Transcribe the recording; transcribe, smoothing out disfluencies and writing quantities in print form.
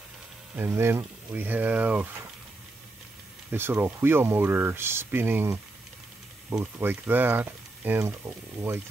And then we have this little wheel motor spinning both like that and like